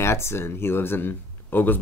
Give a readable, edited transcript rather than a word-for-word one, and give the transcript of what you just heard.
Matson. He lives in Oglesby.